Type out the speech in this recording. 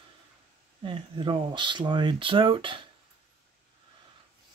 And it all slides out.